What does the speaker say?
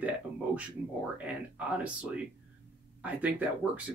That emotion more, and honestly, I think that works.